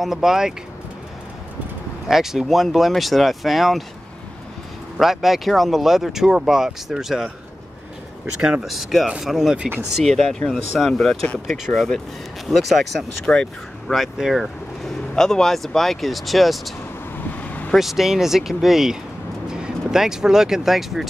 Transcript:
On the bike. Actually, one blemish that I found right back here on the leather tour box. There's kind of a scuff. I don't know if you can see it out here in the sun, but I took a picture of it. It looks like something scraped right there. Otherwise, the bike is just pristine as it can be. But thanks for looking. Thanks for your